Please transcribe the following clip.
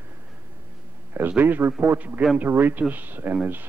As these reports began to reach us, and as